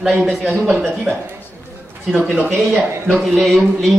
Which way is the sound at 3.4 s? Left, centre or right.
Centre.